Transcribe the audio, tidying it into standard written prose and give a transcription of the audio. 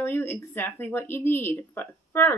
You exactly what you need. But first,